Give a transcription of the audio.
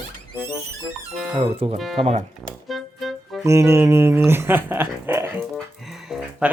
เข้าประตูก่อนเข้ามากัน นี่นี่นี่นี่